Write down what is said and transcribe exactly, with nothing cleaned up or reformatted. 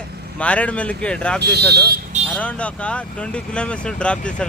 మారేడుమిల్లికి drop చేశాడు. Around ఒక twenty kilometres drop చేశాడు.